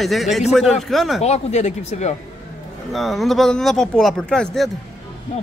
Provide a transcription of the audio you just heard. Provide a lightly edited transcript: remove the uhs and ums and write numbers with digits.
É de moedor de cana? Coloca o dedo aqui pra você ver, ó. Não, não dá pra pôr lá por trás o dedo? Não,